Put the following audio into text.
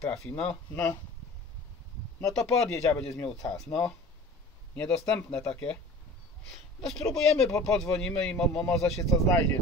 Trafi, no, no. No to podjedź, a będziesz miał czas, no. Niedostępne takie. No spróbujemy, podzwonimy i może się co znajdzie.